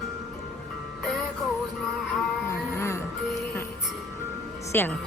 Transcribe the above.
เสียง